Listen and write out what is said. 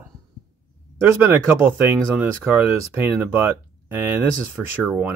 There's been a couple things on this car that's a pain in the butt, and this is for sure one.